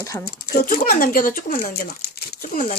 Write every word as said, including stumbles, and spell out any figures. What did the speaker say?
다 넣어. 그거 조금만 남겨놔, 조금만 남겨놔. 조금만 남겨.